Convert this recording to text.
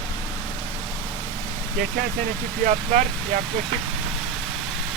Geçen seneki fiyatlar yaklaşık.